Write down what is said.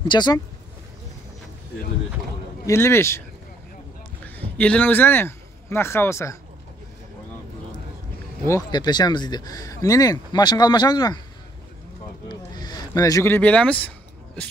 Necha so'm? 55. 55. 50 ning o'zini ne? Narxi bo'lsa. Oh, gaplashamiz deydi. Nene, mashina almashamizmi? Mana Jiguli beramiz.